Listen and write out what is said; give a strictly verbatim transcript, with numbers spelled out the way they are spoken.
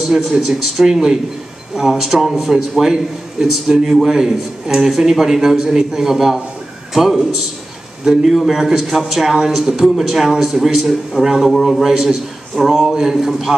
It's extremely uh, strong for its weight. It's the new wave. And if anybody knows anything about boats, the new America's Cup Challenge, the Puma Challenge, the recent around the world races are all in composite.